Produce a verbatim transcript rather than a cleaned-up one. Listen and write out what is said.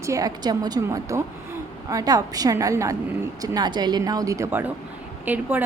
এক চামচ মতো, এটা অপশনাল, না না চাইলে নাও দিতে পারো। এরপর।